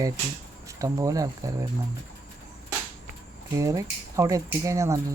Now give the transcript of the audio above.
ആയിട്ട് ഇഷ്ടംപോലെ ആൾക്കാർ വരുന്നുണ്ട്. കയറി അവിടെ എത്തിക്കഴിഞ്ഞാൽ നല്ല.